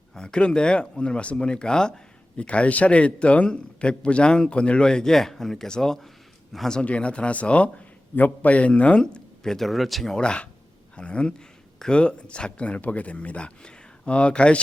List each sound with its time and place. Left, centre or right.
0.1 s a man's voice: centre
6.7 s a man's voice: centre
10.2 s a man's voice: centre